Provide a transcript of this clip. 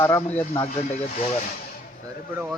ಆರಾಮಾಗಿ ಎದ್ದು 4 ಗಂಟೆಗೆ ಎದ್ದು ಹೋಗೋಣ. ಸರಿ ಬಿಡು.